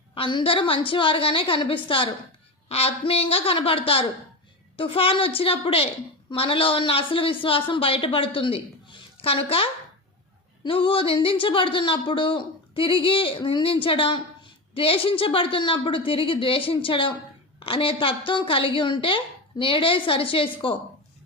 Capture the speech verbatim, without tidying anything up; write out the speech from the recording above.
అందరూ మంచివారుగానే కనిపిస్తారు, ఆత్మీయంగా కనపడతారు. తుఫాను వచ్చినప్పుడే మనలో ఉన్న అసలు విశ్వాసం బయటపడుతుంది. కనుక నువ్వు నిందించబడుతున్నప్పుడు తిరిగి నిందించడం, ద్వేషించబడుతున్నప్పుడు తిరిగి ద్వేషించడం అనే తత్వం కలిగి ఉంటే నేడే సరిచేసుకో.